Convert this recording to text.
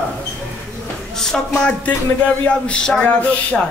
Suck my dick, nigga. Every I be shot, nigga. Shot.